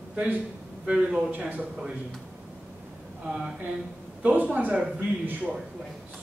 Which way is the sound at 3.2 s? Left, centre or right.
Centre.